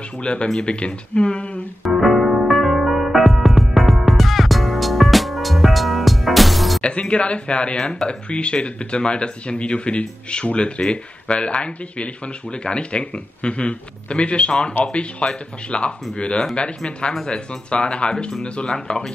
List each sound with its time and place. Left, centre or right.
0.2 s speech: left
1.8 s music: centre
6.8 s speech: left